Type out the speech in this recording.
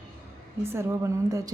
हे सर्व बनवून त्याचे.